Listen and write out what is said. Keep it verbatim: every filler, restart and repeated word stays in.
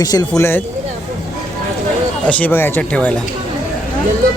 Special फुलं आहेत अशी बघा ह्याच्यात ठेवायला.